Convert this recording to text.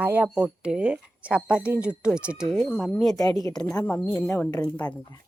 ஆயா போட்டு சப்பாத்தியும் சுட்டு வச்சுட்டு மம்மியை தேடிக்கிட்டு இருந்தா மம்மி என்ன பண்ணுறதுன்னு பாருங்க.